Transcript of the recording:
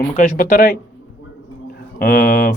Вмикач батарей.